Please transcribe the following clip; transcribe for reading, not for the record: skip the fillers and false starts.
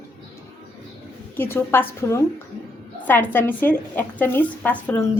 কিছু পাঁচফোড়ন, 4 চামচের 1 চামচ পাঁচফোড়ন।